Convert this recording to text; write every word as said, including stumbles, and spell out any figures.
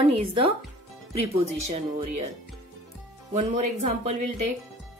Is the preposition over here. One more example we'll take.